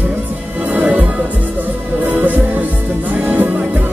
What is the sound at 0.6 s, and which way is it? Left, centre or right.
Music, right.